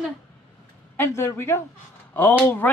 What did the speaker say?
And there we go. All right.